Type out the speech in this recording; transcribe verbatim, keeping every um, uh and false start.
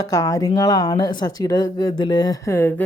കാര്യങ്ങളാണ് സച്ചിയുടെ ഇതിൽ.